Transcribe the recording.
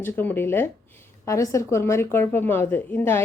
புரிஞ்சுக்க முடியல. அரசருக்கு ஒரு மாதிரி குழப்பமாகுது. இந்த.